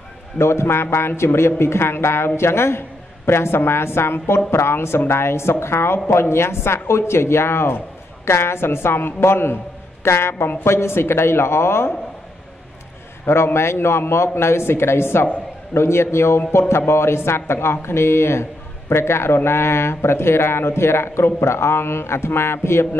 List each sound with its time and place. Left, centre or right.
0.4 s a man's voice: left
8.4 s a man's voice: left
13.2 s a man's voice: left